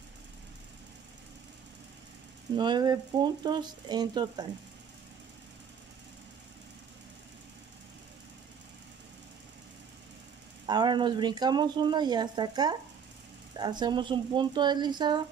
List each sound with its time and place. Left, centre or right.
2.5 s speech: centre
10.7 s speech: centre